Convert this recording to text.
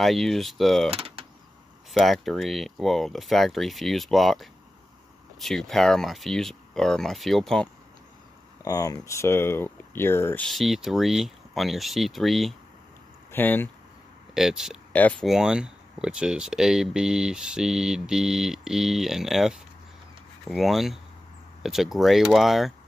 I use the factory Fuzeblock to power my fuse or my fuel pump. So your C3, on your C3 pin, it's F1, which is A, B, C, D, E, and F. 1. It's a gray wire.